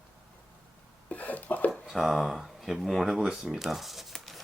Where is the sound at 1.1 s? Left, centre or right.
Left.